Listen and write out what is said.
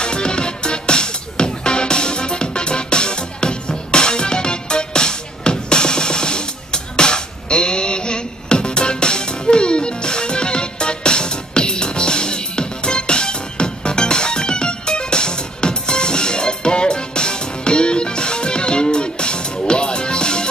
4, 3, 2, 1.